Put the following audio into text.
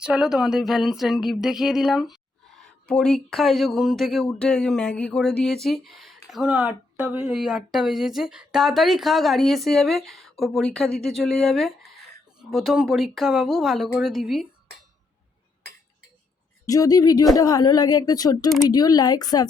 চলো তোমাদের Valentine gift দেখিয়ে দিলাম। পরীক্ষা, এই যে ঘুম থেকে উঠে এই যে ম্যাগি করে দিয়েছি। এখনও 8টা বেজেছে। তাড়াতাড়ি খা, গাড়ি এসে যাবে, ও পরীক্ষা দিতে চলে যাবে। প্রথম পরীক্ষা বাবু, ভালো করে দিবি। যদি ভিডিওটা ভালো লাগে, একটা ছোট্ট video, like.